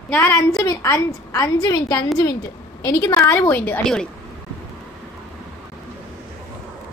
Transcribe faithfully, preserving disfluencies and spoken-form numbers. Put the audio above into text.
ഞാൻ അഞ്ച് മിനിറ്റ് അഞ്ച് അഞ്ച് മിനിറ്റ് അഞ്ച് മിനിറ്റ്. എനിക്ക് നാല് പോയിന്റ്. അടിപൊളി.